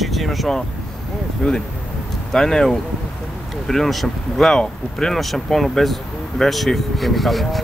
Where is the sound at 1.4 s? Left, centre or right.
Centre.